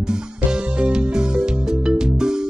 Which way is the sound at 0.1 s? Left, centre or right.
Centre.